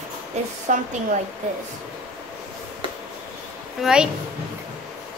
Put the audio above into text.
Is something like this, right?